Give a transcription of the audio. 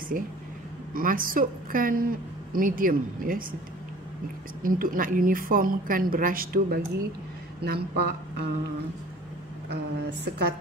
Masukkan medium ya, untuk nak uniformkan brush tu bagi nampak sekata.